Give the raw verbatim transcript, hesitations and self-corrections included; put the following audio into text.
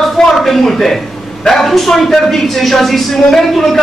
Foarte multe. Dar a pus o interdicție și a zis, în momentul în care